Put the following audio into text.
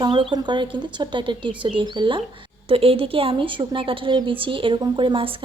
সংরক্ষণ করার কিন্তু ছোট্ট একটা টিপসও দিয়ে ফেললাম। তো এইদিকে আমি শুকনা কাঁঠালের বিচি এরকম করে মাঝখান